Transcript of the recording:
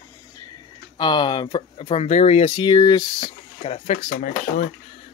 From various years. Gotta fix them, actually.